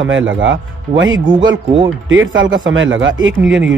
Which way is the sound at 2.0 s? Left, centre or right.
Right.